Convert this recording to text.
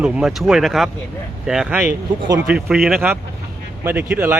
หนุ่มมาช่วยนะครับ แจกให้ทุกคนฟรีๆนะครับ ไม่ได้คิดอะไร